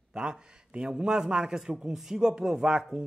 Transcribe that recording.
Tá? Tem algumas marcas que eu consigo aprovar com